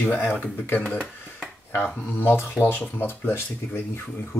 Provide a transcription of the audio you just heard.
Zien we eigenlijk het bekende, ja, mat glas of mat plastic. Ik weet niet goed.